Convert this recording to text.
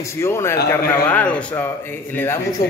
El carnaval, o sea, le da mucho.